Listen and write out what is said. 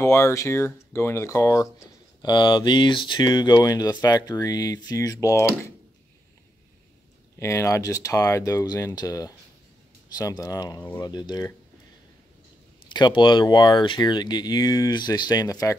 Wires here go into the car. These two go into the factory fuse block, and I just tied those into something. I don't know what I did there. A couple other wires here that get used. They stay in the factory.